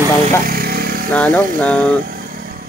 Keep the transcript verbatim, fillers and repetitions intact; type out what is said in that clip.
Bangka na ano, na.